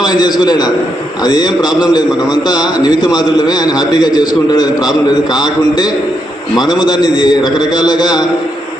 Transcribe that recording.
ఆయన చేసుకోలేడా? అదేం ప్రాబ్లం లేదు. మనమంతా నిమిత్త మాత్రమే, ఆయన హ్యాపీగా చేసుకుంటాడు, అది ప్రాబ్లం లేదు. కాకుంటే మనము దాన్ని రకరకాలుగా.